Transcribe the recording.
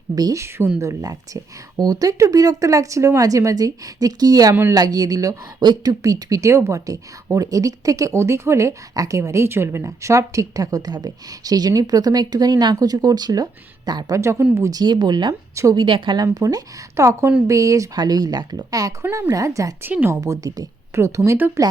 বেশ সুন্দর লাগছে। ও তো একটু বিরক্ত লাগছিল মাঝে মাঝেই যে কি এমন লাগিয়ে দিল। ও একটু পিটপিটেও বটে, ওর এদিক থেকে ওদিক হলে একেবারেই চলবে না, সব ঠিকঠাক হতে হবে। সেই জন্যই প্রথমে একটুখানি নাকুচু করছিল, তারপর যখন বুঝিয়ে বললাম, ছবি দেখালাম ফোনে, তখন বেশ ভালোই লাগলো। এখন আমরা যাচ্ছি নবদ্বীপে। প্রথমে তো প্ল্যান